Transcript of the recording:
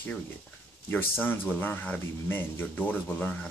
Period. Your sons will learn how to be men. Your daughters will learn how